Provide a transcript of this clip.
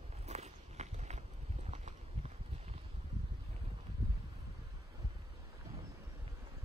(no speech)